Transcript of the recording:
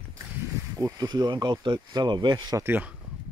Kuttusjoen kautta täällä on vessat ja.